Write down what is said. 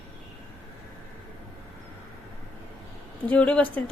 जेवढे बसतील.